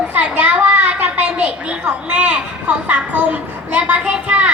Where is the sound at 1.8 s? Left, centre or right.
Right.